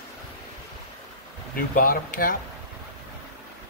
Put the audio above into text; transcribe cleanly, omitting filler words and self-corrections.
New bottom cap.